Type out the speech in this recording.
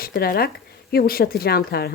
Karıştırarak yumuşatacağım tarhanamı.